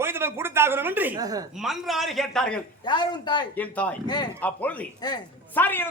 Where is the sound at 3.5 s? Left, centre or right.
Centre.